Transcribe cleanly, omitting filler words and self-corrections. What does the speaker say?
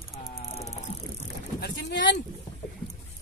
Alisin mo yan!